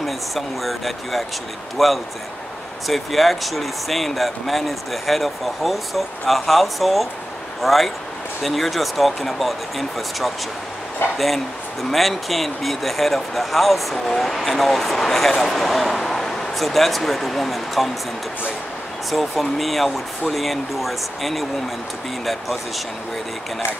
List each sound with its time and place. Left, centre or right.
0.0 s speech: centre
19.0 s speech: centre